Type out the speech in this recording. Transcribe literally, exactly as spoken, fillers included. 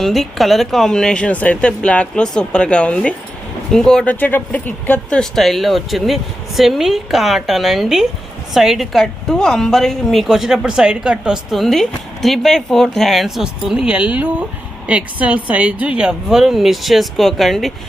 ఉంది. Colour combinations అయితే బ్లాక్లో సూపర్గా ఉంది. ఇంకొకటి వచ్చేటప్పటికి ఇక్కత్ స్టైల్లో వచ్చింది. సెమీ కాటన్ అండి. సైడ్ కట్టు అంబరి మీకు వచ్చేటప్పుడు సైడ్ కట్ వస్తుంది. Three by fourth hands వస్తుంది. ఎల్లు, ఎక్సెల్ సైజు, ఎవ్వరు మిస్ చేసుకోకండి.